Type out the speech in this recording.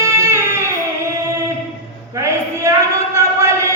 कैसी अनुतपली.